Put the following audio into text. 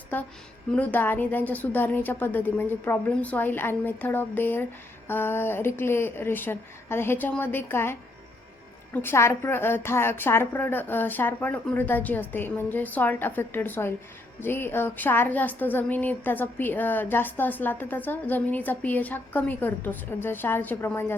मृदा आणि त्यांच्या सुधारणेच्या पद्धती, म्हणजे problem soil and method of their reclamation. आता ह्याच्यामध्ये काय, क्षारपड मृदा जी असते, म्हणजे salt affected soil, जी क्षार जास्त जमिनीत त्याचा जास्त असला तर त्याचा जमिनीचा pH हा कमी करतो, जर क्षारचे प्रमाण जास्त.